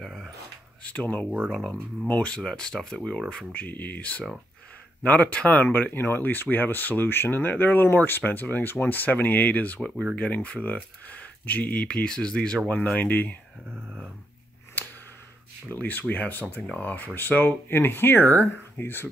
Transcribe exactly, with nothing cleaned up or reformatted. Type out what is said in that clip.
Uh, still no word on, on most of that stuff that we order from G E. So not a ton, but you know, at least we have a solution. And they're, they're a little more expensive. I think it's one seventy-eight is what we were getting for the G E pieces. These are one ninety. Um, but at least we have something to offer. So in here, these